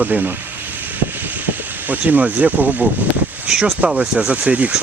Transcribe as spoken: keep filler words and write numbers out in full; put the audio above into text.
Годину? От іменно з якого боку? Що сталося за цей рік, що